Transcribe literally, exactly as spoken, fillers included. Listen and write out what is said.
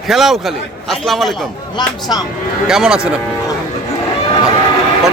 খেলাও খালি। আসসালামু আলাইকুম। লামসাম। কেমন আছেন আপনি? ভালো। কটা।